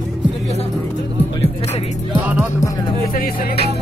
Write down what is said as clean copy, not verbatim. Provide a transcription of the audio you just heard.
Este beat? No, no, otro, cámbialo. Este dice.